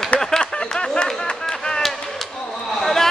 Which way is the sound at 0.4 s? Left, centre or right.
Left.